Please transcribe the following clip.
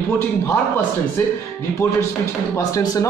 Reporting verb past টেন্সে, reported speech কিন্তু past টেন্সে।